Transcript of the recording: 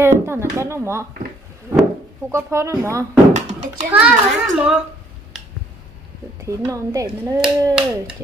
Tao nó có nó mỏ. Không có phó nó mỏ. Thì nó để nó.